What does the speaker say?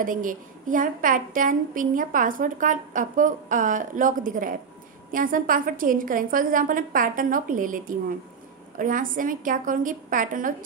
देंगे। यहाँ पे पैटर्न, पिन या पासवर्ड का आपको लॉक दिख रहा है। यहाँ से हम पासवर्ड चेंज करेंगे। फॉर एग्जांपल मैं पैटर्न लॉक ले लेती हूँ और यहाँ से मैं क्या करूँगी, पैटर्न लॉक।